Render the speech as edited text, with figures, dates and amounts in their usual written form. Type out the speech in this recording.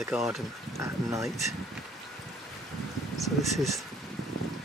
The garden at night. So this is